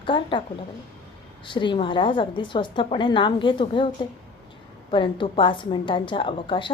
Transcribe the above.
टाकू लागले. श्री महाराज अगदी स्वस्थपणे नाम घेत उभे होते, परंतु 5 मिनिटांच्या अवकाशात.